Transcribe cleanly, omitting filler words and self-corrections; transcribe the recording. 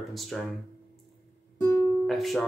Open string, F sharp.